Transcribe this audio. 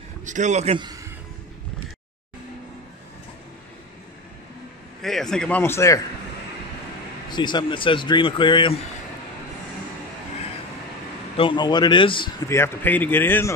Still looking. Okay, I think I'm almost there. See something that says Dream Aquarium. Don't know what it is, if you have to pay to get in.